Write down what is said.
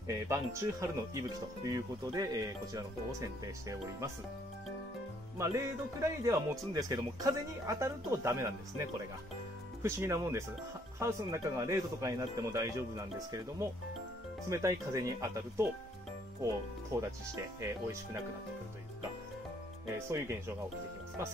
晩中春の息吹ということで、こちらの方を選定しております。0度くらいでは持つんですけども、風に当たるとダメなんですね、これが。不思議なもんです。ハウスの中が0度とかになっても大丈夫なんですけれども、冷たい風に当たると、こう、とう立ちして、美味しくなくなってくるというか、そういう現象が起きてきます。